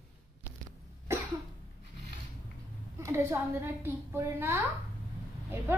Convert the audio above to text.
এটা চন্দনের টিপ পরে নাও। এরপর।